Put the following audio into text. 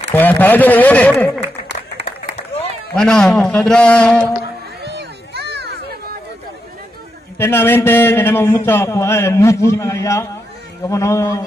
Pues hasta el año que viene. Bueno, nosotros internamente tenemos muchos jugadores de muchísima calidad y como no.